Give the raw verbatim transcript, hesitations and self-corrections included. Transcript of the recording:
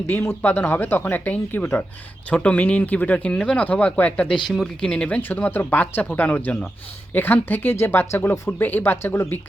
ডিম উৎপাদন হবে তখন একটা ইনকিউবেটর, ছোট মিনি ইনকিউবেটর কিনে নেবেন অথবা কয়েকটা দেশি মুরগি কিনে নেবেন শুধুমাত্র বাচ্চা ফোটানোর জন্য। এখান থেকে যে বাচ্চাগুলো ফুটবে এই বাচ্চাগুলো বিক্রি।